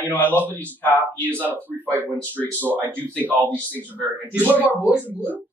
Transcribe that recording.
You know, I love that he's a cop. He is on a 3-fight win streak, so I do think all these things are very interesting. He's one of our boys in blue?